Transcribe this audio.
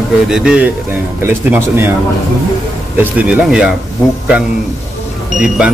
Ke Dede, ke Lesti maksudnya. Lesti bilang ya bukan.